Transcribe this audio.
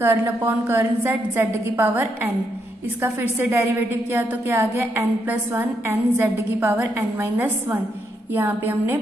Curl upon curl z, z की power n। इसका फिर से डेरिवेटिव किया तो क्या आ गया n plus 1 n z की power n minus 1। यहाँ पे हमने।